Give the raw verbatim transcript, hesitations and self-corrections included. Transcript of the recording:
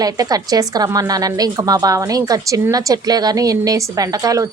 అయితే కట్ చేసుకురమ్మన్నానండి ఇంకా మా బావని. ఇంకా చిన్న చెట్లే కానీ ఎన్నేసి బెండకాయలు.